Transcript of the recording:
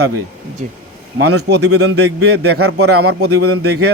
জি। মানুষ প্রতিবেদন দেখবে, দেখার পরে আমার প্রতিবেদন দেখে।